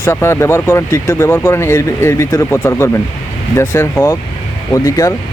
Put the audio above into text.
আপনারা ব্যবহার করেন, টিকটক ব্যবহার করেন, এর ভিতরে প্রচার করবেন। দেশের হক অধিকার।